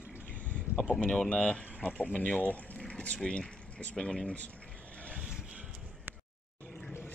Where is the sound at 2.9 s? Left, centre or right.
Left.